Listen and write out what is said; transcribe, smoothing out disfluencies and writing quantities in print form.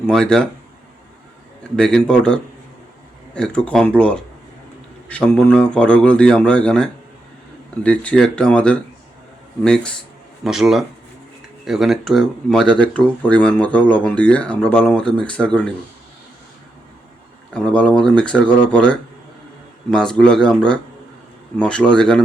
ময়দা, baking powder, একটু cornflour, সম্পূর্ণ পাউডারগুলো দিয়ে আমরা এখানে দিচ্ছি একটা আমাদের মিক্স মশলা। এখানে একটু ময়দাতে একটু পরিমাণ মতো লবণ দিয়ে আমরা ভালো মতো মিক্সার করে নিব। আমরা ভালো মতো মিক্সার করার পরে মাছগুলোকে আমরা মশলা যেখানে